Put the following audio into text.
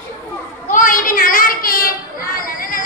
ஓ, இது நல்லா இருக்கே.